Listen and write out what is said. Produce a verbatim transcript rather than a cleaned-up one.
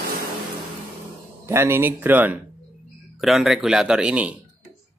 Dan ini ground, ground regulator ini.